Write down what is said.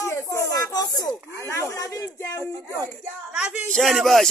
Èso wa kókò la fi ń jẹun. La fi ń Ṣé ẹni báyìí.